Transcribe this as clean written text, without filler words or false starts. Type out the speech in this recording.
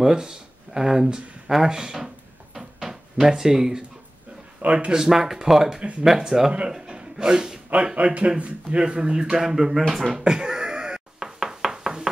And Ash Meti Smack Pipe Meta. I came here from Uganda Meta.